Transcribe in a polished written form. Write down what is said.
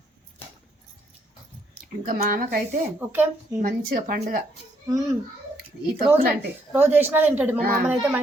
ఇంకా మామకైతే ఓకే మంచిగా పండుగ ఈ తొక్కులు అంటే. రోజు చేసినా తింటాడు మా మామనైతే.